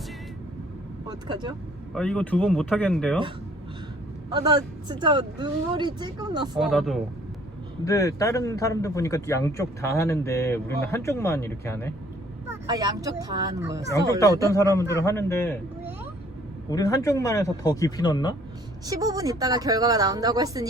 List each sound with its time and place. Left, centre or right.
1.0 s speech: centre
1.9 s speech: centre
4.4 s speech: centre
6.6 s speech: centre
7.9 s a man's voice: centre
12.5 s speech: centre
14.5 s a man's voice: centre
16.6 s a man's voice: centre
18.9 s speech: centre